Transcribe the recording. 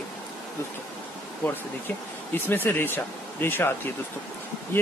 दोस्तों गौर से देखिए, इसमें से रेशा आती है दोस्तों। ये।